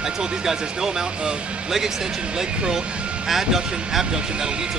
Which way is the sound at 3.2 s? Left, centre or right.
Centre.